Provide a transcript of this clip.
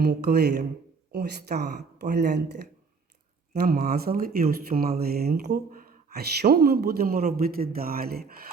Клеєм. Ось так, погляньте. Намазали і ось цю маленьку. А що ми будемо робити далі?